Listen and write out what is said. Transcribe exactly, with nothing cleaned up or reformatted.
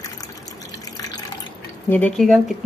ये देखिएगा कितनी।